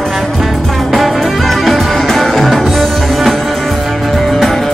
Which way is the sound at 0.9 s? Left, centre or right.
Centre.